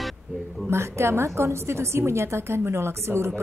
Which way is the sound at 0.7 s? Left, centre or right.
Right.